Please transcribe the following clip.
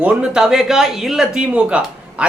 ஒன்னு தவெக இல்ல திமுக.